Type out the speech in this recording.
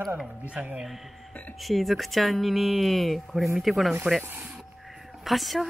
しずくちゃんにね、これ見てごらん、これ。パッション。